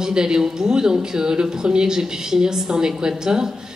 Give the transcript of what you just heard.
D'aller au bout. Donc le premier que j'ai pu finir, c'était en Équateur.